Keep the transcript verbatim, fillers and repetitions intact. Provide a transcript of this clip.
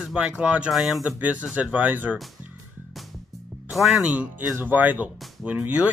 Is Mike Lodge. I am the business advisor. Planning is vital. When you're